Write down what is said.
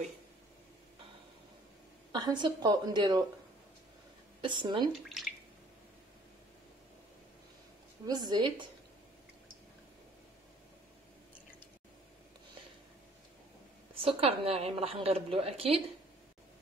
راح نسبقو نديرو السمن والزيت، سكر ناعم راح نغربلو أكيد.